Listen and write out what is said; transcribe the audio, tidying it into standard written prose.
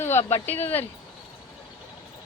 ಬಟ್ಟಿದ ರೀ.